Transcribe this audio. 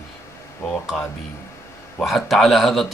ووقع بي، وحتى على هذا.